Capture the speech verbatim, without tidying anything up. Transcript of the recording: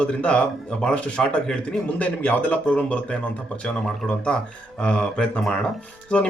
ಬಹಳಷ್ಟು ಶಾರ್ಟ್ ಆಗಿ ಹೇಳ್ತೀನಿ. ಮುಂದೆ ನಿಮ್ಗೆ ಯಾವ್ದೆಲ್ಲ ಪ್ರೋಗ್ರಾಮ್ ಬರುತ್ತೆ ಅನ್ನೋಂಥ ಪರಿಚಯನ ಮಾಡ್ಕೊಡುವಂತ ಆ, ಪ್ರಯತ್ನ ಮಾಡೋಣ. ಸೊ.